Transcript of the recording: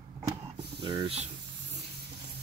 There's